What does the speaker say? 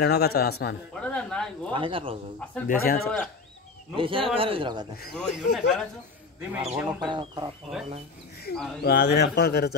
आसमान। देशाचा। आज आपण करत।